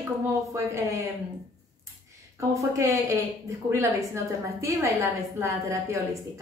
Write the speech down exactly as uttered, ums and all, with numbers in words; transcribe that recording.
¿Cómo fue, eh, cómo fue que eh, descubrí la medicina alternativa y la, la terapia holística?